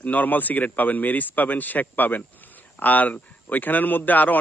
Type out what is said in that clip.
Normal cigarette পাবেন, Mary's পাবেন, shake পাবেন। আর ওইখানের মধ্যে আরো।